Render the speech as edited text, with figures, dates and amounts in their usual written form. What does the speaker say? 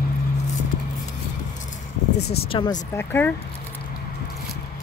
This is Thomas Becker.